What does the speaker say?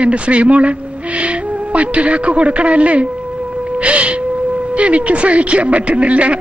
എന്റെ ശ്രീമോളെ മറ്റൊരാൾക്ക് കൊടുക്കണല്ലേ? എനിക്ക് സഹിക്കാൻ പറ്റുന്നില്ല.